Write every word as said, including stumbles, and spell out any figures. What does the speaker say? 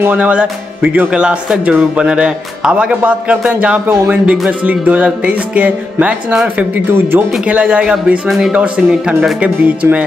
होने वाला है। वीडियो के लास्ट तक जरूर बने रहें। अब आगे बात करते हैं जहां पे women big bash league दो हज़ार तेईस के मैच नंबर बावन जो कि खेला जाएगा ब्रिस्बेन हीट और सिडनी थंडर के बीच में।